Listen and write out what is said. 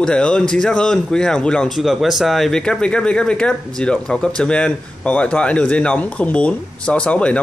Cụ thể hơn, chính xác hơn, quý khách hàng vui lòng truy cập website www.didongcaocap.vn hoặc gọi thoại đường dây nóng 04 6675.